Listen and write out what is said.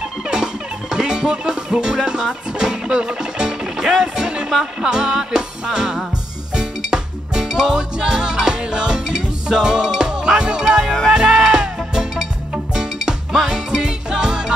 He put the food on my table. Yes, and in my heart is fine. Oh, Jah, I love you so. Multiply, you ready? Mighty God.